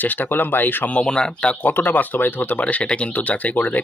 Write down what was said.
চেষ্টা করলাম, বা এই সম্ভাবনাটা কতটা বাস্তবায়িত হতে পারে সেটা কিন্তু যাচাই করে।